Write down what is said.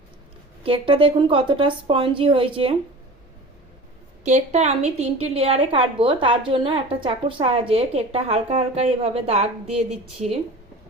কেকটা দেখুন কতটা স্পঞ্জি হয়েছে। কেকটা আমি তিনটি লেয়ারে কাটবো, তার জন্য একটা চাকুর সাহায্যে কেকটা হালকা হালকা এভাবে দাগ দিয়ে দিচ্ছি।